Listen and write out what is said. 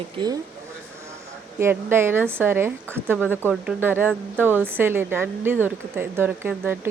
ఎండ అయినా సరే కొంతమంది కొంటున్నారు. అంతా హోల్సేల్, అన్నీ దొరుకుతాయి, దొరికిందంటూ.